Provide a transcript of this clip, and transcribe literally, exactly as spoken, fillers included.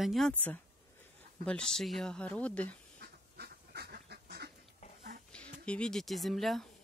Заняться. Большие огороды. И видите, земля.